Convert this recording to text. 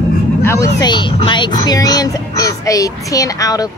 I would say my experience is a 10 out of